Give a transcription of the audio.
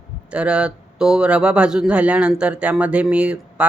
तर तो रवा भाजून झाल्यानंतर त्यामध्ये मी पाक.